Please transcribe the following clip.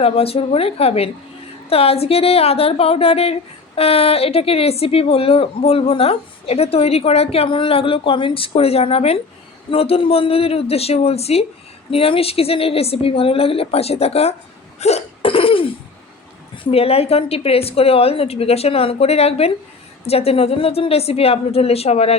বছর ভরে খাবেন। তো আজকের এই আদার পাউডারের এটাকে রেসিপি বলবো না, এটা তৈরি করা কেমন লাগলো কমেন্টস করে জানাবেন। নতুন বন্ধুদের উদ্দেশ্যে বলছি, নিরামিষ কিচেনের রেসিপি ভালো লাগলে পাশে থাকা বেল আইকনটি প্রেস করে all notification on করে রাখবেন, যাতে নতুন নতুন রেসিপি আপলোড হলে সবার আগে।